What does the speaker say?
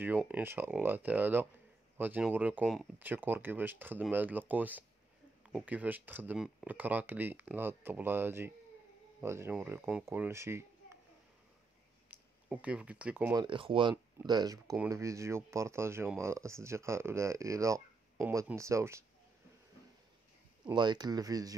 ان شاء الله تعالى غادي نوريكم الديكور كيفاش تخدم هاد القوس وكيفاش تخدم ال craquelé لهاد الطبلة هادي. غادي نوريكم كل شيء. وكيف قلت لكم الاخوان، لا عجبكم الفيديو بارطاجيو مع الأصدقاء والعائلة، وما تنساوش like للفيديو.